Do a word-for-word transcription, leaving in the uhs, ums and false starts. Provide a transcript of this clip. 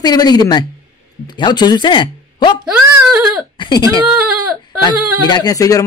Benim öyle gideyim ben. Ya çözülsene. Hop. Bak bir dahakine söylüyorum.